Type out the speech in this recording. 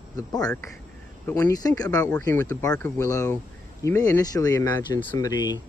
The bark. But when you think about working with the bark of willow, you may initially imagine somebody